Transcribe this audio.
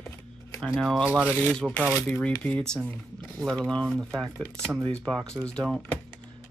I know a lot of these will probably be repeats, and let alone the fact that some of these boxes don't